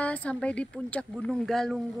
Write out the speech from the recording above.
Sampai di puncak Gunung Galunggung.